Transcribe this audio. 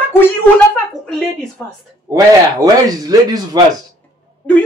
Unafaa ladies first. Where? Where is ladies first? Do you